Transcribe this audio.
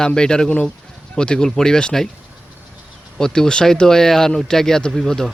নামবে, এটার কোনো প্রতিকূল পরিবেশ নাই। অতি উৎসাহিত হয়ে এখন উঠা গিয়া তো বিপদ।